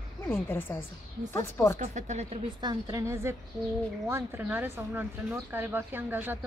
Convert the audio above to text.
Nu ne interesează. Mi s-a spus că fetele trebuie să antreneze cu o antrenare sau un antrenor care va fi angajat.